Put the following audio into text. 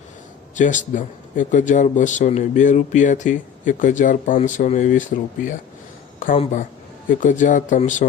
જસદણ 1202 રૂપિયાથી 1520 રૂપિયા. ખાંભા 1300.